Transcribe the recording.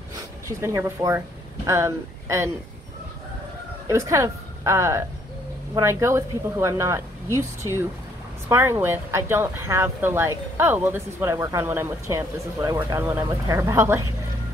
She's been here before, and it was kind of, when I go with people who I'm not used to sparring with, I don't have the like, oh, well, this is what I work on when I'm with Champ, this is what I work on when I'm with Carabao. Like,